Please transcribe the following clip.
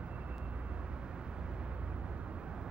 (no speech)